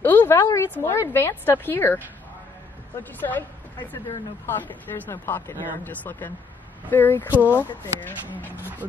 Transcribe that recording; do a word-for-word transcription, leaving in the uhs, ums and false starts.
Ooh, Valerie, it's more advanced up here. What'd you say? I said there are no pocket. There's no pocket here. I'm just looking. Very cool. Pocket there. And